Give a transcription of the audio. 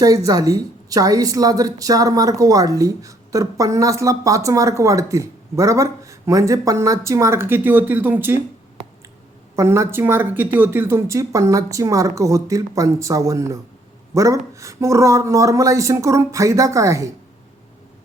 40 झाली, 40ला जर 4 मार्क वाढली तर 50ला 5 मार्क वाढतील, बरोबर? म्हणजे 50ची मार्क किती होतील तुमची? 50ची मार्क किती होतील तुमची? 50ची मार्क होतील 55, बरोबर? मग नॉर्मलायझेशन करून फायदा काय आहे?